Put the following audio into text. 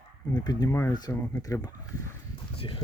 Вони піднімаються, не треба цих.